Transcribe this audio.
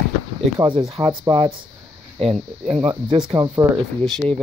It causes hot spots and discomfort if you just shave it.